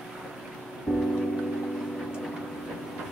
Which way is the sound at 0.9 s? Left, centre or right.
Right.